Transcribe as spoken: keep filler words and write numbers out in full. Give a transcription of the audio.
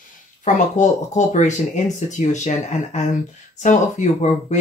from a, co- a corporation institution, and um, some of you were